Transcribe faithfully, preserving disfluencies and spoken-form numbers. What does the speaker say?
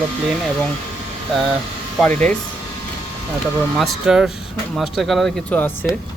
Plane এবং paradise, তারপর master master কালারের কিছু আছে।